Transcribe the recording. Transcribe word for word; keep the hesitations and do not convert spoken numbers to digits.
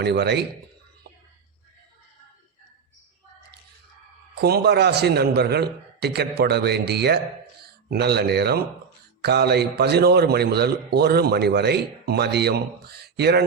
மணி வரை. கும்பராசி நண்பர்கள் டிக்கெட் போட வேண்டிய நல்ல நேரம் காலை பதினோரு மணி முதல் ஒரு மணி வரை, மதியம் இரண்டு.